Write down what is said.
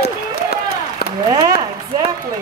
Yeah, exactly.